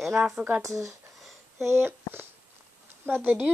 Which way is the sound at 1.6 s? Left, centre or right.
Right.